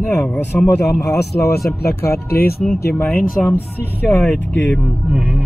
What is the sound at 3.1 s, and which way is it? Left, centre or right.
Speech, centre.